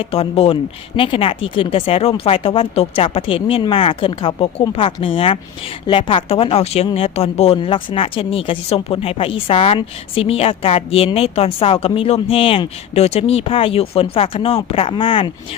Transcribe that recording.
ตอนบน ในขณะที่คลื่นกระแสลมฝ่ายตะวันตกจากประเทศเมียนมาเคลื่อนเข้าปกคลุมภาคเหนือ และภาคตะวันออกเฉียงเหนือตอนบน ลักษณะเช่นนี้ก็สิส่งผลให้ภาคอีสานสิมีอากาศเย็นในตอนเช้าก็มีลมแฮง โดยจะมีพายุฝนฟ้าคะนองประมาณ